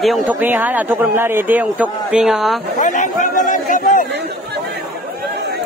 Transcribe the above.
Ready ong·tokengaha, na·tok rim·na ready ong·tokengaha.